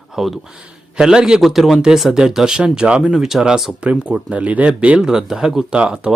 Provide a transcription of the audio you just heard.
ಹೌದು, ಎಲ್ಲರಿಗೆ ಗೊತ್ತಿರುವಂತೆ ಸದ್ಯ ದರ್ಶನ್ ಜಾಮೀನು ವಿಚಾರ ಸುಪ್ರೀಂ ಕೋರ್ಟ್ನಲ್ಲಿದೆ. ಬೇಲ್ ರದ್ದಾಗುತ್ತಾ ಅಥವಾ